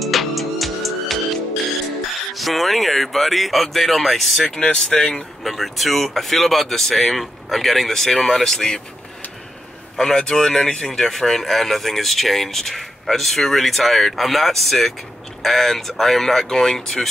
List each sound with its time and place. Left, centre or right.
0.0 s music: centre
2.3 s speech: centre
4.5 s speech: centre
5.4 s speech: centre
9.9 s speech: centre